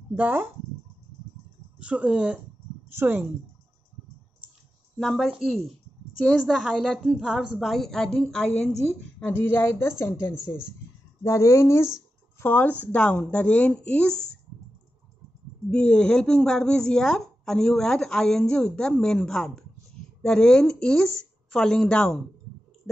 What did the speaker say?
The showing. Number E. Change the highlighted verbs by adding ing and rewrite the sentences. The rain is falls down. The rain is, the helping verb is here and you add ing with the main verb. The rain is falling down.